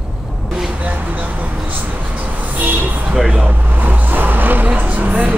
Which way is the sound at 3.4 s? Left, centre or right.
Right.